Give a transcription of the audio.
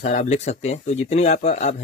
आप लिख सकते हैं। तो जितनी आप